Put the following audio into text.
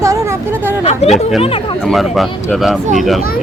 দেখেন আমার বাচ্চারা বিড়ালকে।